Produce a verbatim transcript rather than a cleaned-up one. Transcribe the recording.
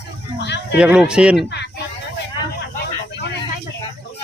เรียกลูกชิ้น.